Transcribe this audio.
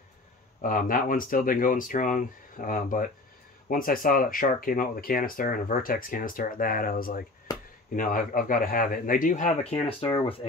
That one's still been going strong, but once I saw that Shark came out with a canister and a Vertex canister at that, I was like, you know, I've got to have it. And they do have a canister with